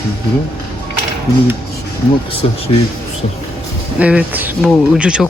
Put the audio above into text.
100 lira. Bunu ama kısa şeyi kısa. Evet, bu ucu çok.